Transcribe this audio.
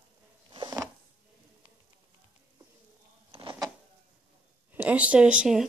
Esta vez.